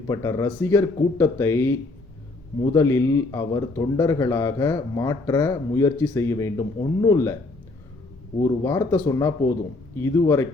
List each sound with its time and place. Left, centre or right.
0.1 s a man's voice: centre
8.6 s a man's voice: centre